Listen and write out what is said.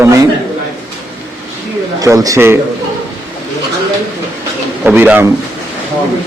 চলছে অবিরাম।